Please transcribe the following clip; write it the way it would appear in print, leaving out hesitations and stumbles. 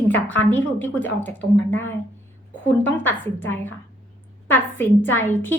สิ่งสำคัญที่สุดที่คุณจะออกจากตรงนั้นได้ คุณต้องตัดสินใจค่ะ ตัดสินใจที่